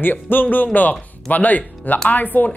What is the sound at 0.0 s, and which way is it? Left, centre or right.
Speech, left.